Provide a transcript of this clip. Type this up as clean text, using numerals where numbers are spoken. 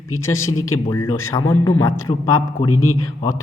পিশাচিনীকে বলল, সামান্য মাত্র পাপ করিনি।